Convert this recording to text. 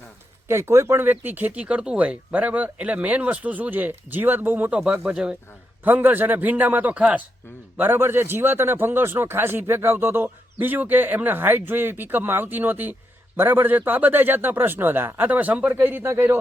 કે કોઈ પણ વ્યક્તિ ખેતી કરતું હોય, બરાબર, એટલે મેન વસ્તુ શું છે? જીવાત બહુ મોટો ભાગ ભજવે, ફંગસ અને ભીંડામાં તો ખાસ, બરાબર છે. જીવાત અને ફંગસનો ખાસ ઇફેક્ટ આવતો હતો. બીજું કે એમને હાઇટ જોઈએ પિકઅપમાં આવતી નહોતી, બરાબર છે. તો આ બધા જાતના પ્રશ્નો હતા. આ તમે સંપર્ક કઈ રીતના કર્યો?